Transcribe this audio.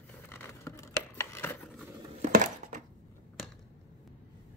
(no speech)